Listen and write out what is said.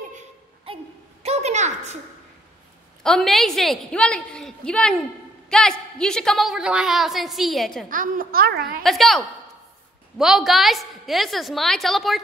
Coconuts. Amazing. Guys, you should come over to my house and see it. All right. Let's go. Well, guys, this is my teleport.